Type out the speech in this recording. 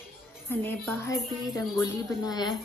मैंने बाहर भी रंगोली बनाया है।